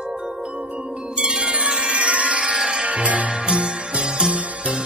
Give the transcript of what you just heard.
(no speech)